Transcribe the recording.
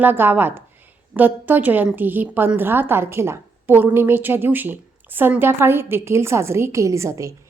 गावात दत्त जयंती ही 15 तारखेला पौर्णिमेच्या दिवशी संध्याकाळी देखील साजरी केली जाते.